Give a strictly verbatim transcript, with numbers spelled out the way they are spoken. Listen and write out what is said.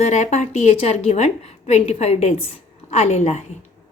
आहे पहा T H R given twenty five days आलेला आहे.